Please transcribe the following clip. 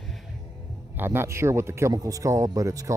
I'm not sure what the chemical's called, but it's called